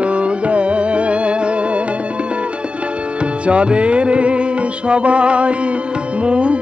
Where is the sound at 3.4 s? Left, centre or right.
Right.